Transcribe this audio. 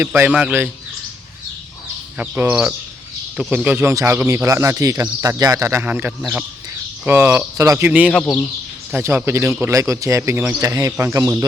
บไปมากเลย ครับก็ ทุกคนก็ช่วงเช้าก็มีภาระหน้าที่กันตัดหญ้าตัดอาหารกันนะครับ ก็สำหรับคลิปนี้ครับผมถ้าชอบก็อย่าลืมกดไลค์กดแชร์เป็นกำลังใจให้พังคำหมื่นด้วย